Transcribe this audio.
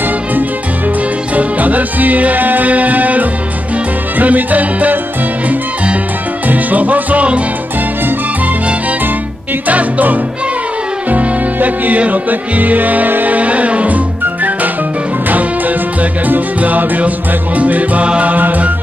Cerca del cielo, remitente, mis ojos son y texto, te quiero, te quiero. Antes de que tus labios me confirmaran.